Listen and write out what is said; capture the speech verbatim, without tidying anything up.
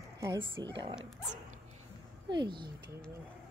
Hi, sweetheart. What are you doing?